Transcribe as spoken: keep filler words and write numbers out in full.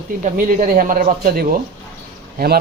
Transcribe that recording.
তিনটা মিলিটারি হ্যামারের বাচ্চা দিব। হ্যামার।